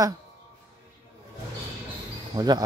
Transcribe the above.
Wala.